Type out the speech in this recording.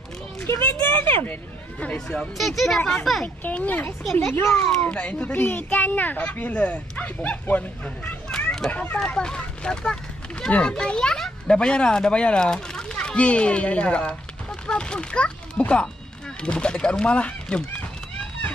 Cik dah apa-apa. Nak yang tu tadi. Tapi lah, perempuan ni. Dah. Apa? Papa. Ya. Dah bayar dah, dah bayar dah. Yeay. Papa buka. Buka. Kita buka dekat rumah lah. Jom.